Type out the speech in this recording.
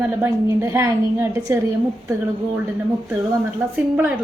നല്ല ഭംഗിയുണ്ട്. ഹാങ്ങിങ് ആയിട്ട് ചെറിയ മുത്തുകൾ, ഗോൾഡിന്റെ മുത്തുകൾ വന്നിട്ടുള്ള സിമ്പിളായിട്ടുള്ള.